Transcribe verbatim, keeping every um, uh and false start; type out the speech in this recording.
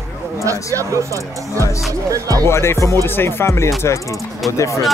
Nice, man. Nice. And what are they from? All the same family in Turkey or different?